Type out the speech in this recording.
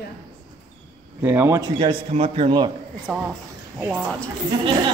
Okay, I want you guys to come up here and look. It's off a lot.